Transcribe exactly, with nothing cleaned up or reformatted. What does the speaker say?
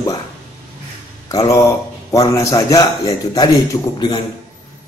Kalau warna saja, ya itu tadi cukup dengan.